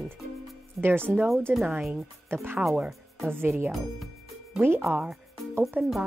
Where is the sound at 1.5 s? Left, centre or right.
Right.